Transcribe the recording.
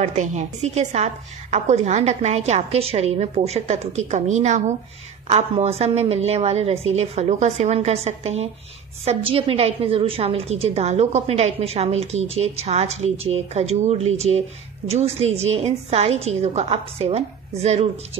बढ़ते हैं। इसी के साथ आपको ध्यान रखना है कि आपके शरीर में पोषक तत्व की कमी ना हो। आप मौसम में मिलने वाले रसीले फलों का सेवन कर सकते हैं। सब्जी अपनी डाइट में ज़रूर शामिल कीजिए, दालों को अपनी डाइट में शामिल कीजिए, छाछ लीजिए, खजूर लीजिए, जूस लीजिए, इन सारी चीज़ों का आप सेवन ज़रूर कीजिए।